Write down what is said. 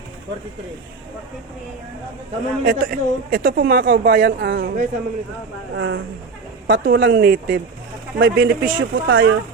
43. 43 yun. Ito po mga kaubayan, patulang native. May benepisyo po tayo.